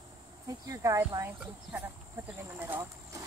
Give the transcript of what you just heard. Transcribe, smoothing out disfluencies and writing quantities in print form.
Take your guidelines and kind of put them in the middle.